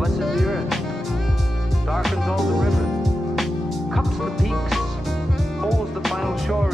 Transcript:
Blesses the earth, darkens all the rivers, cups the peaks, holds the final shore.